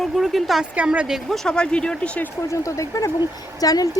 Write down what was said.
কিন্তু আজকে আমরা দেখব। সবাই ভিডিওটি শেষ পর্যন্ত দেখবেন এবং চ্যানেলটি